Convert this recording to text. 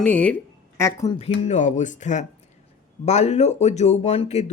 এখন ভিন্ন অবস্থা। বাল্য ও যৌবনকে।